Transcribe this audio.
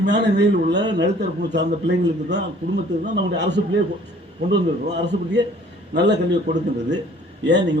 உண்மையான நிலையில் உள்ள நடுத்தர குடும்பம் சார்ந்த பிள்ளைங்களுக்கு தான், குடும்பத்துக்கு தான் நம்முடைய அரசு பள்ளியை கொண்டு வந்திருக்கிறோம். அரசு பள்ளியே நல்ல கல்வியை கொடுக்கின்றது. ஏன் நீங்கள்?